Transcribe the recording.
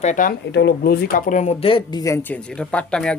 Pattern, এটা হলো glossy কাপড়ের মধ্যে ডিজাইন চেঞ্জ। এটার পাটটা আমি আগে।